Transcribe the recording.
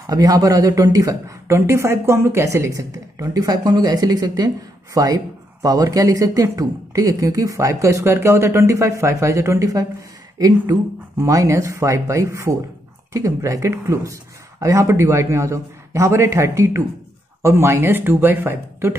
अब यहाँ पर आ जाओ 25, 25 को हम लोग कैसे लिख सकते हैं, 25 को हम लोग ऐसे लिख सकते हैं 5 पावर क्या लिख सकते हैं 2, ठीक है, क्योंकि 5 का स्क्वायर क्या होता है 25, 5 5 25 into -5/4, ठीक है, ब्रैकेट क्लोज। अब यहाँ पर डिवाइड में आ जाओ, यहाँ पर है 32 और -2/5, तो।